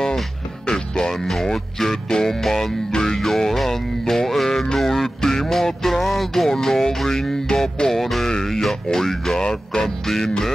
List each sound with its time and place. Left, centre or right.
1.0 s speech: centre
2.2 s music: centre
2.9 s music: left
3.2 s music: centre
6.5 s music: centre
8.4 s a sound: centre
8.6 s music: centre
9.4 s music: left
10.0 s music: centre